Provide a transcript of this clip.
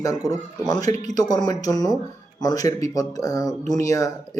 দান করুক। তো মানুষের কৃতকর্মের জন্য মানুষের বিপদ দুনিয়া।